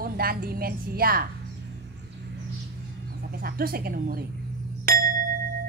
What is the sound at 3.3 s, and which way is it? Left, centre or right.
Speech, right.